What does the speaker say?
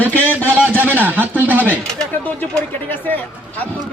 মুখে বলা যাবে না, হাত তুলতে হবে। এটা একটা ধৈর্য পরীক্ষা, ঠিক আছে? হাত তুলবে।